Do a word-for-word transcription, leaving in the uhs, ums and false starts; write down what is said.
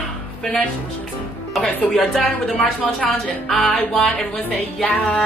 Finish. Okay, so we are done with the marshmallow challenge and I won. Everyone say yes.